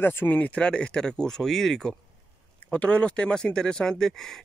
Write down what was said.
Suministrar este recurso hídrico. Otro de los temas interesantes